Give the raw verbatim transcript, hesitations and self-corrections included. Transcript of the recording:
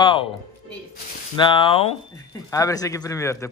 Qual? Isso. Não. Abre esse aqui primeiro.